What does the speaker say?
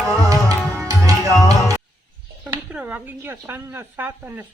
તો મિત્રો, વાગી ગયા સાંજના 7 અને.